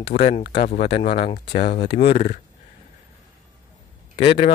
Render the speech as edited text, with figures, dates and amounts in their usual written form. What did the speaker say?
Turen, Kabupaten Malang, Jawa Timur. Oke, terima